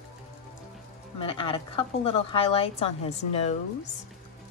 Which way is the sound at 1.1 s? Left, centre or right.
Centre.